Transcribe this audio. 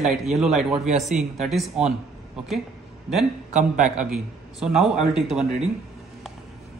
Light, yellow light, what we are seeing, that is on. Okay, then come back again. So now I will take the one reading.